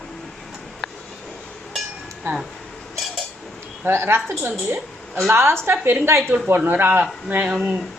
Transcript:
ரசத்துக்கு வந்து லாஸ்ட்டாக பெருங்காயத்தூள் போடணும்.